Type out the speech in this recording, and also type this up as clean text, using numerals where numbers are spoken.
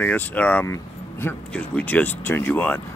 Us, because we just turned you on.